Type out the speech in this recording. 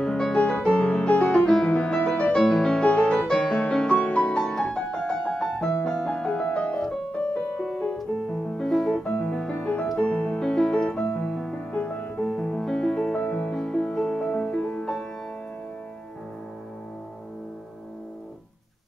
(no speech)